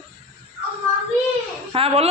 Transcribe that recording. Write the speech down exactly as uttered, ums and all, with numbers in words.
হ্যাঁ বলো।